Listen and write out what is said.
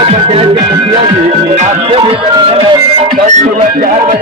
पंचायत के मुखिया जी आपसे भी कल सुबह 4 बजे।